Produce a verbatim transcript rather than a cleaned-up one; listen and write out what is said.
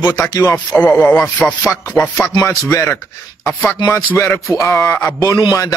Taki wan, wan, wan, vak, wan vakmanswerk. A vakmanswerk fu a, a bonuman.